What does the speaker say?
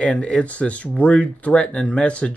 And it's this rude, threatening message.